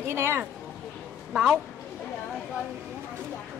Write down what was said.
Chị nè. Một.